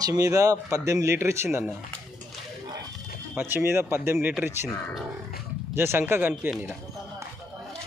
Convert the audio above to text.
పచ్చి మీద 18 లీటర్ ఇచ్చింది అన్న. పచ్చి మీద 18 లీటర్ ఇచ్చింది. జర సంఖ కనిపించని.